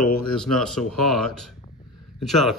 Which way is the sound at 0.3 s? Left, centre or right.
Centre.